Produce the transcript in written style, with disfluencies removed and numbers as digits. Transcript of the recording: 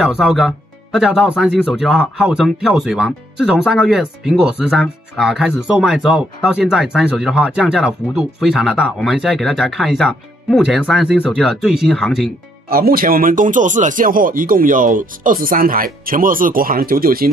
小少哥，大家知道三星手机的话，号称跳水王。自从上个月苹果13开始售卖之后，到现在三星手机的话降价的幅度非常的大。我们现在给大家看一下目前三星手机的最新行情。目前我们工作室的现货一共有23台，全部都是国行99新。